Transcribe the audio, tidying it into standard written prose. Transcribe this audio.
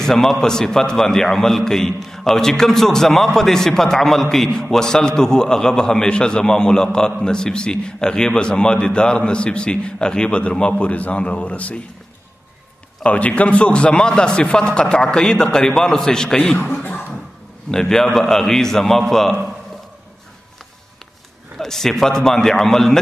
زما په صفت باندې عمل کوي، او چې کوم څوک زما په دې صفت عمل کوي، وصلته، هغه به همیشه زما ملاقات نصیب سي، هغې به زما دیدار نصیب سي، هغې به در ما پورې ځان راورسوي. او چې کوم څوک زما دا صفت قطع کوي، د قریبانو سره کوي، نو بیا به هغې زما په صفت باندې عمل نه.